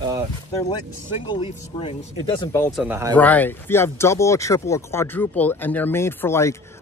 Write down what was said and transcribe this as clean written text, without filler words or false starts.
They're single leaf springs. It doesn't bounce on the highway. Right. If you have double or triple or quadruple and they're made for like